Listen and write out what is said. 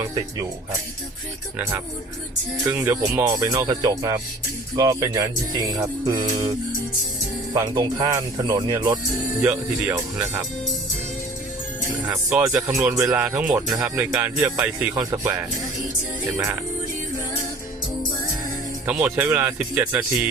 ติดอยู่ครับ นะครับ ซึ่งเดี๋ยวผมมองไปนอกกระจกนะครับ ก็เป็นอย่างนั้นจริง ๆ ครับ คือ ฝั่งตรงข้ามถนนเนี่ยรถเยอะทีเดียวนะครับ ก็จะคำนวณเวลาทั้งหมดนะครับ ในการที่จะไปซีคอนสแควร์ เห็นไหมฮะ ทั้งหมดใช้เวลา 17 นาที